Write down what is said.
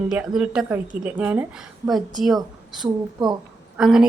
ഇതിലിട്ടാൽ കഴിക്കില്ല. ഞാൻ ബജ്ജിയോ സൂപ്പോ അങ്ങനെ.